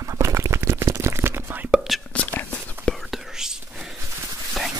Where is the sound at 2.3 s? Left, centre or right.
Left.